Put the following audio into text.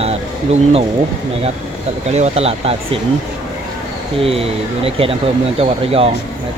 ลุงหนูนะครับก็เรียกว่าตลาดตากสิน ที่อยู่ในเขตอำเภอเมืองจังหวัดระยองนะ